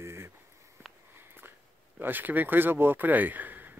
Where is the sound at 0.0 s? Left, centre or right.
Right.